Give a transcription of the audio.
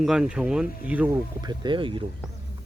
공간 정원 1호로 꼽혔대요. 1호.